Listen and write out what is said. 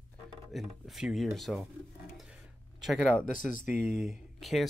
in a few years. So check it out. This is the KS.